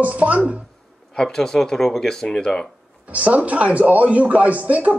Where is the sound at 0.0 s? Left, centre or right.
Right.